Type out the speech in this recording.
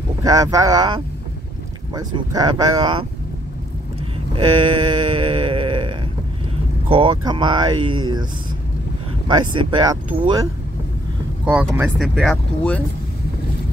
O cara vai lá, mas o cara vai lá, coloca mais temperatura, coloca mais temperatura.